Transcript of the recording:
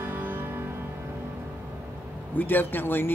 We definitely need.